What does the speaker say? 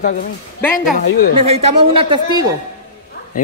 Venga, necesitamos una testigo.